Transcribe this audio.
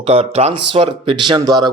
ఒక transfer petition ద్వారా.